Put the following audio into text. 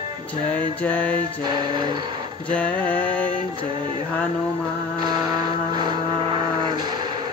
Jai Jai Jai Jai Jai Hanuman.